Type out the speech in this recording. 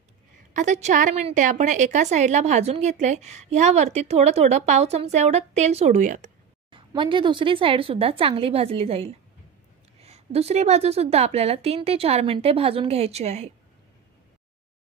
आता 4 मिनिटे आपण एका साईडला भाजून घेतले. ह्यावरती थोडं थोडं पाव चमचा एवढं तेल सोडूयात, म्हणजे दुसरी साईडसुद्धा चांगली भाजली जाईल. दुसरी बाजूसुद्धा आपल्याला 3 ते 4 मिनिटे भाजून घ्यायची आहे.